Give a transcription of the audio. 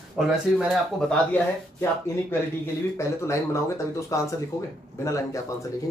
और वैसे भी मैंने आपको बता दिया है कि आप इनइक्वालिटी के लिए भी पहले तो लाइन बनाओगे तभी तो उसका आंसर लिखोगे, बिना लाइन के आप आंसर लिखेंगे।